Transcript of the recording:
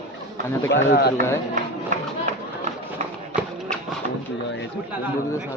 आणि आता खेळायला सुरू आहे.